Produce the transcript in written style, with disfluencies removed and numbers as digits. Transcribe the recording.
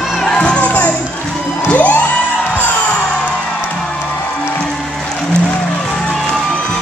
Come on, baby. Woo!